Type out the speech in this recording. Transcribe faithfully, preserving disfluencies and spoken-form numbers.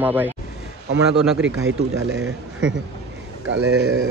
ભાઈ હમણાં તો નકરી ઘાયતું ચાલે. કાલે.